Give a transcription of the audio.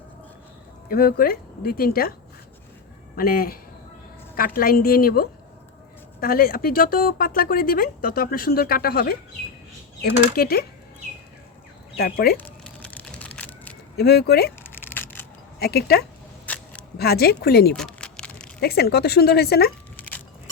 এভাবে করে দুই তিনটা মানে কাট লাইন দিয়ে নিব। তাহলে আপনি যত পাতলা করে দিবেন তত আপনার সুন্দর কাটা হবে। এভাবে কেটে তারপরে এভাবে করে এক একটা ভাজে খুলে নিব। দেখছেন কত সুন্দর হয়েছে না?